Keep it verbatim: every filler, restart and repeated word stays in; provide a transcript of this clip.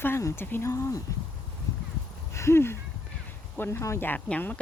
ฟังจ้ะพี่น้อง คนเฮาอยากหยังมัน